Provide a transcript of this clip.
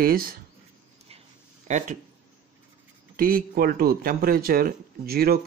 Is at T equal to temperature 0.